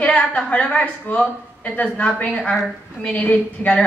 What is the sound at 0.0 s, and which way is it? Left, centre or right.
A woman's voice, left.